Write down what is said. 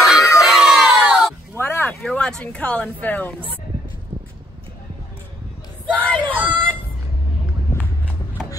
What up? You're watching Colin Films. Silence!